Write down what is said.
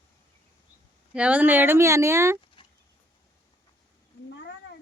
ఎవరు ఏడు మీ అన్నయ్య?